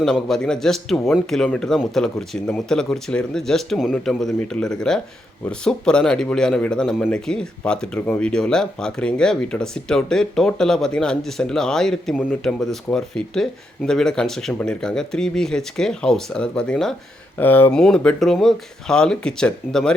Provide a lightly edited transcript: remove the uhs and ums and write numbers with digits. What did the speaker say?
நமக்கு பார்த்தீங்கன்னா just 1 kilometre தான் முத்தலக்குறிச்சி. இந்த முத்தலக்குறிச்சியிலேருந்து ஜஸ்ட் 350 மீட்டரில் இருக்கிற ஒரு சூப்பரான அடிப்பொலியான வீடை தான் நம்ம இன்றைக்கி பார்த்துட்ருக்கோம். வீடியோவில் பார்க்குறீங்க. வீட்டோட சிட் அவுட்டு டோட்டலாக பார்த்தீங்கன்னா 5 சென்டில் 1350 ஸ்கொயர் ஃபீட்டு இந்த வீடை கன்ஸ்ட்ரக்ஷன் பண்ணியிருக்காங்க. 3 BHK house, அதாவது பார்த்தீங்கன்னா 3 bedroom, hall, kitchen இந்த மாதிரி.